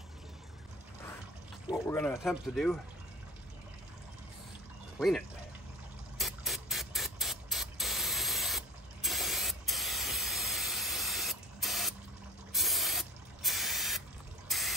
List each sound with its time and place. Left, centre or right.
1.9 s speech: centre
4.9 s speech: centre
6.1 s spray: centre
14.5 s fill: centre